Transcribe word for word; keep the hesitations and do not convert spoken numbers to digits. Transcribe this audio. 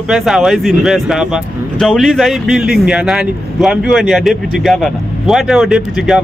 Pesa hawawezi invest hapa. Tutauliza hii building ni ya nani, tuambiwe ni ya deputy governor. Fuata hiyo deputy governor.